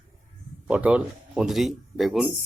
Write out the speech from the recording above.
পটল, কুঁদরি, বেগুন।